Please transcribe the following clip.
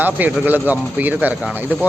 തിയേറ്ററുകളും ഗംഭീര തിരക്കാണ്. ഇതുപോലെ.